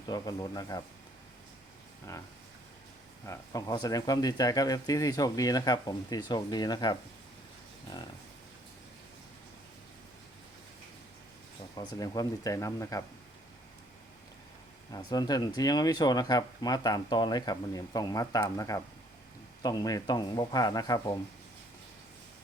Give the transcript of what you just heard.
ตัวก็หลุดนะครับ ต้องขอแสดงความดีใจกับ FC ที่โชคดีนะครับ ผมที่โชคดีนะครับ ต้องขอแสดงความดีใจน้ำนะครับ ส่วนท่านที่ยังไม่มีโชคนะครับ มาตามตอนเลยครับมันนี้ต้องมาตามนะครับ ต้องไม่ต้องบ่พลาดนะครับผม